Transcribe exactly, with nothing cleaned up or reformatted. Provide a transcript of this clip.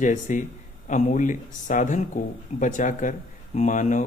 जैसे अमूल्य साधन को बचाकर मानव।